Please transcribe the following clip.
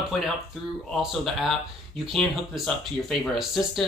Point out through also the app, you can hook this up to your favorite assistant.